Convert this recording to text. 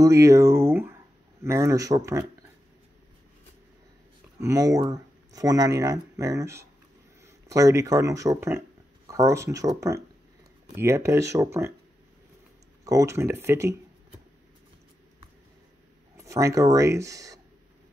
Julio, Mariners short print. Moore, 499 Mariners. Flaherty Cardinal short print. Carlson short print. Yepez short print. Goldschmidt at 50. Franco Rays.